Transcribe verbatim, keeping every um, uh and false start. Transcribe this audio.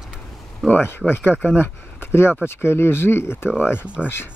Ой, ой, как она тряпочкой лежит. Ой, боже.